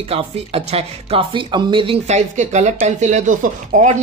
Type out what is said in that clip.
काफी अच्छा है, काफी अमेजिंग साइज के कलर पेंसिल है दोस्तों। और।